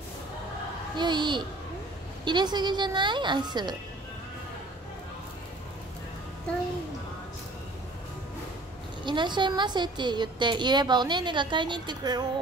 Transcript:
ゆい、入れすぎじゃない？アイス。いらっしゃいませって言えばおねえねが買いに行ってくれる。